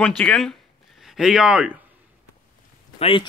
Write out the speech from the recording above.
Chicken. Here you go. That is